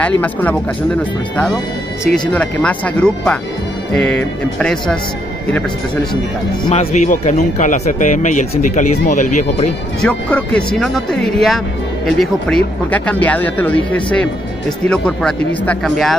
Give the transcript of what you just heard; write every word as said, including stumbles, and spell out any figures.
Y más con la vocación de nuestro estado, sigue siendo la que más agrupa eh, empresas y representaciones sindicales. Más vivo que nunca la C T M y el sindicalismo del viejo P R I. Yo creo que sí, no, no te diría el viejo P R I, porque ha cambiado, ya te lo dije, ese estilo corporativista ha cambiado.